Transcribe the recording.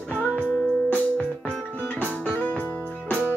(no speech)